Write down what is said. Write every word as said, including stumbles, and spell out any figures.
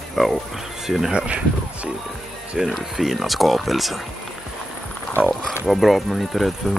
Ja, ser ni här? Ser, ser ni hur fina skapelsen? Ja, vad bra att man inte är rädd för.